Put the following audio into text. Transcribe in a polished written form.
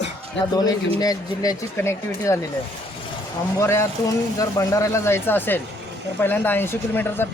या दोन्ही जिल्ह्याची कनेक्टिव्हिटी झालेली आहे. अंबोऱ्यातून जर भंडाऱ्याला जायचं असेल तर पहिल्यांदा 80 किलोमीटरचा.